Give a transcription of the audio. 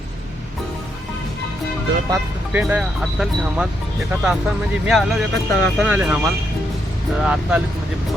तर पाच पेंड आहे. आत्ता हमाल एका तासा, म्हणजे मी आलो एका तासानं आले हमाल. तर आत्ता आले म्हणजे.